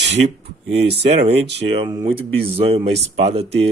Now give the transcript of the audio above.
Tipo, e sinceramente é muito bizonho uma espada ter